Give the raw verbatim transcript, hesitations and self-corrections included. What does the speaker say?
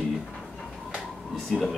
You see them.